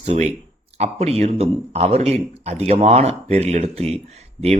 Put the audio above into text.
கிறிஸ்துவே. அப்படி இருந்தும் அவர்களின் அதிகமான பேர்களிடத்தில் தேவ.